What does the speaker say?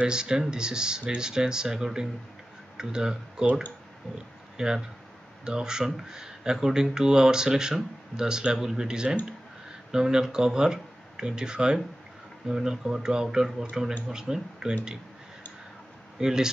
Resistance, this is resistance according to the code. Here the option according to our selection the slab will be designed. Nominal cover 25, nominal cover to outer bottom reinforcement 20. We will.